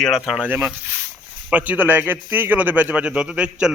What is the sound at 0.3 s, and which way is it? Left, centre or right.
Speech, centre.